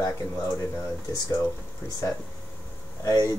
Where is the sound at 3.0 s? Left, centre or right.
Left.